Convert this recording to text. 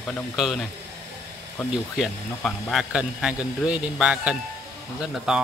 Con động cơ này, con điều khiển này nó khoảng 3 cân, 2,5 cân đến 3 cân, nó rất là to.